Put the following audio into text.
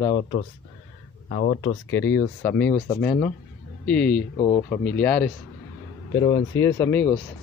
A otros queridos amigos también, ¿no? O familiares. Pero en sí es, amigos.